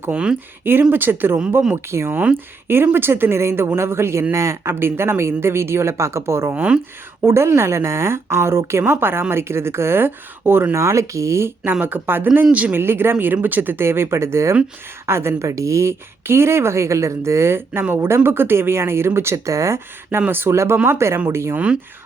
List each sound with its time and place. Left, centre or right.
0.6 s speech: right
1.7 s speech: right
4.7 s speech: right
6.6 s speech: centre
7.3 s speech: right
10.7 s speech: right
11.6 s speech: right
12.5 s speech: right
12.7 s speech: right
20.1 s speech: right
20.5 s speech: right
21.5 s speech: centre